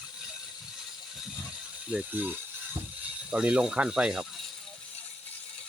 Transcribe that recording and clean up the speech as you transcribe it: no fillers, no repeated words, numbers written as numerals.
เวที ตอนนี้ลงขั้นไฟครับ